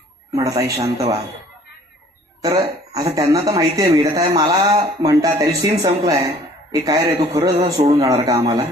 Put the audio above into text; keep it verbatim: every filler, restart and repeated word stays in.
म्हणत, "आई, शांत व्हा." तर आता त्यांना तर माहिती आहे मी, तर मला म्हणतात, त्यांनी सीन संपलाय, "ए काय रे, तू खरंच सोडून जाणार का आम्हाला?"